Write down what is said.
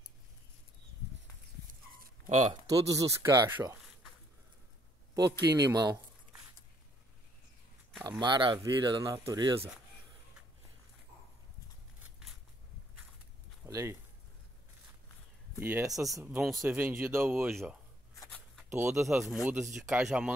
Ó, todos os cachos, ó. Pouquinho limão. A maravilha da natureza. Olha aí. E essas vão ser vendidas hoje, ó. Todas as mudas de cajamanga.